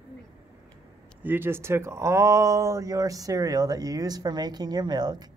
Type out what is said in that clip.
You just took all your cereal that you use for making your milk.